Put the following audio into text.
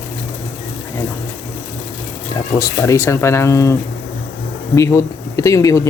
Ayan o. Tapos parisan pa ng bihod. Ito yung bihod.